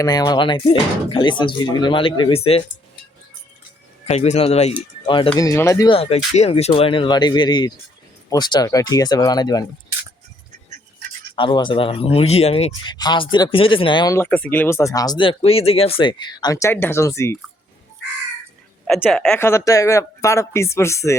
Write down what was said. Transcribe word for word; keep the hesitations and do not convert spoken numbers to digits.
নাই আমার বানাইতে, খালি এসএস মালিক রে কইছে, খালি কইছিলাম যে ভাই আমার একটা জিনিস বানাই দিবা, কই কি? আমি সবাই বাড়ি বেরিয়ে পোস্টার, কয় ঠিক আছে ভাই বানাই দিবানি। আরও আছে দাঁড়া, মুরগি আমি হাঁস দিয়ে খুঁজে পাইতেছি না, এমন লাগতেছে গেলে বুঝতেছি হাঁস দিয়ে কই যে গেছে। আমি চারটা হাঁস আনছি। আচ্ছা এক হাজার টাকা করে পার পিস পড়ছে।